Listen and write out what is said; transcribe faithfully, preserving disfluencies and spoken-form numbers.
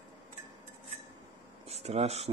Страшно.